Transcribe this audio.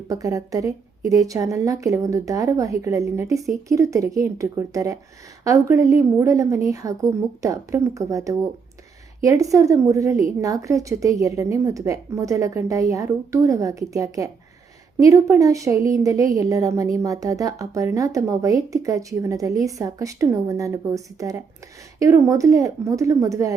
ನಿರೂಪಕರಾಗ್ತಾರೆ. ಇದೇ ಚಾನೆಲ್ನ ಕೆಲವೊಂದು ಧಾರಾವಾಹಿಗಳಲ್ಲಿ ನಟಿಸಿ ಕಿರುತೆರೆಗೆ ಎಂಟ್ರಿ ಕೊಡ್ತಾರೆ. ಅವುಗಳಲ್ಲಿ ಮೂಡಲಮನೆ ಹಾಗೂ ಮುಕ್ತ ಪ್ರಮುಖವಾದವು. 2003ರಲ್ಲಿ ನಾಗರಾಜ್ ಜೊತೆ ಎರಡನೇ ಮದುವೆ. ಮೊದಲ ಗಂಡ ಯಾರು, ದೂರವಾಗಿದ್ಯಾಕೆ? ನಿರೂಪಣಾ ಶೈಲಿಯಿಂದಲೇ ಎಲ್ಲರ ಮನೆ ಮಾತಾದ ಅಪರ್ಣಾ ತಮ್ಮ ವೈಯಕ್ತಿಕ ಜೀವನದಲ್ಲಿ ಸಾಕಷ್ಟು ನೋವನ್ನು ಅನುಭವಿಸಿದ್ದಾರೆ. ಇವರು ಮೊದಲು ಮದುವೆ.